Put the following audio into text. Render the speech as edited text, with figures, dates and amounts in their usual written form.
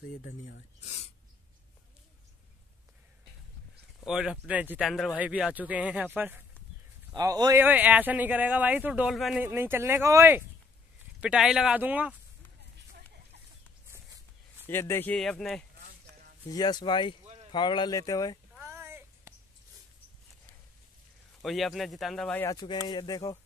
तो ये धनिया है। और अपने जितेंद्र भाई भी आ चुके हैं यहाँ पर। ओए ओए ऐसा नहीं करेगा भाई, तू डोल में नहीं चलने का, ओए पिटाई लगा दूंगा। ये देखिए ये अपने यश भाई फावड़ा लेते हुए, और ये अपने जितेंद्र भाई आ चुके हैं, ये देखो।